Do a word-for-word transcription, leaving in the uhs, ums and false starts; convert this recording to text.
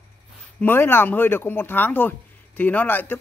Mới làm hơi được có một tháng thôi thì nó lại tiếp.